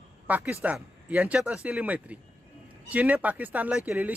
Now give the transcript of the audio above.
पाकिस्तान यांच्यात असलेली मैत्री, चीनने पाकिस्तानला केलेली.